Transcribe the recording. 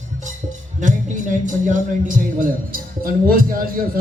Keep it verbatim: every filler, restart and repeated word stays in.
Ninety nine Punjab ninety nine वाले अनमोल चार जी और।